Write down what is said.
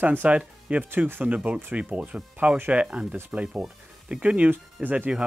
Hand side, you have two Thunderbolt 3 ports with PowerShare and DisplayPort. The good news is that you